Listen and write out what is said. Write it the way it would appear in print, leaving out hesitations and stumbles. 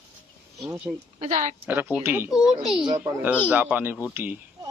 এটা পুঁটি, এটা জাপানি পুঁটি।